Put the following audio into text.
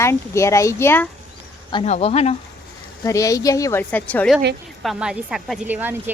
ઘેર આવી ગયા અને હવે હે ને ઘરે આવી ગયા છીએ. વરસાદ ચડ્યો હે, પણ અમારે હજી શાકભાજી લેવાની છે.